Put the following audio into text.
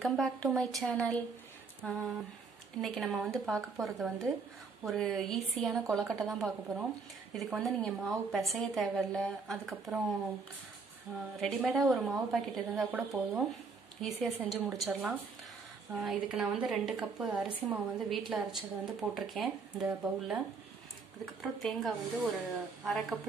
Welcome back to my channel. இன்றைக்கி நம்ம வந்து பார்க்க போகிறது வந்து ஒரு ஈஸியான கொழுக்கட்டை தான் பார்க்க போகிறோம். இதுக்கு வந்து நீங்கள் மாவு பிசைய தேவையில்லை. அதுக்கப்புறம் ரெடிமேடாக ஒரு மாவு பாக்கெட் இருந்தால் கூட போதும், ஈஸியாக செஞ்சு முடிச்சிடலாம். இதுக்கு நான் வந்து 2 கப்பு அரிசி மாவு வந்து வீட்டில் அரைச்சது வந்து போட்டிருக்கேன் இந்த பவுலில். அதுக்கப்புறம் தேங்காய் வந்து ஒரு அரை கப்பு.